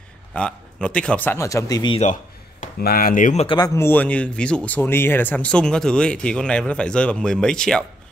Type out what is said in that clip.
Đó, nó tích hợp sẵn ở trong tivi rồi. Mà nếu mà các bác mua như ví dụ Sony hay là Samsung các thứ ấy, thì con này nó phải rơi vào mười mấy triệu.